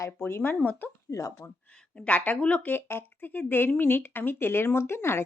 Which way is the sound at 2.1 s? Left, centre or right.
Left.